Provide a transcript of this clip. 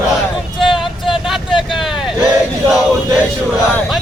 तुमचं आमचं नातं काय? जय जिजाऊ, जय शिवराय.